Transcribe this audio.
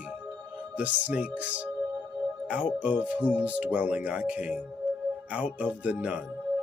The snakes, out of whose dwelling I came, out of the none.